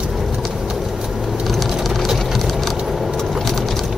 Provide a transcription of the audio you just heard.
(no speech)